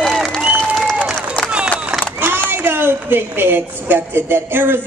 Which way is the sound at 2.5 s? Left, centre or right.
Right.